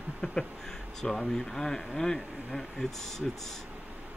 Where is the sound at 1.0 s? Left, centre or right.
Centre.